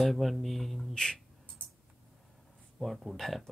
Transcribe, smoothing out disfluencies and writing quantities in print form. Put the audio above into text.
7 inch, what would happen?